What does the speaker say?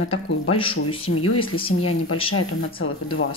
На такую большую семью, если семья небольшая, то на целых два.